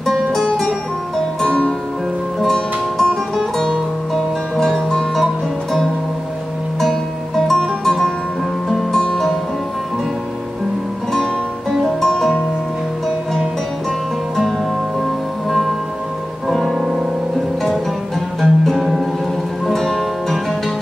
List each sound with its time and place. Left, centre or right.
0.0 s music: centre
2.4 s music: centre
7.3 s music: centre
12.0 s music: centre
16.4 s music: centre
18.4 s music: centre
19.7 s music: centre